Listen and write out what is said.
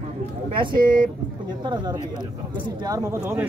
پیسے 75,000 روپیہ۔ اسی پیار محبت ہووے۔